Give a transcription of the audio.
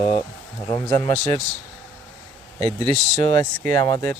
রমজান মাসের এই দৃশ্য আজকে আমাদের।